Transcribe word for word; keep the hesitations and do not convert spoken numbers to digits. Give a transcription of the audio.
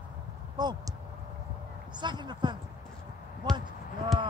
Boom. Second defender. One. Good.